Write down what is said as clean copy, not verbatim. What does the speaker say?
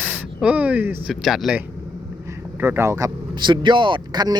เฮ้ย สุดจัดเลย รถเราครับ สุดยอดคันนี้